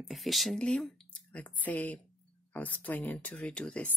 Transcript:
efficiently. Let's say I was planning to redo this.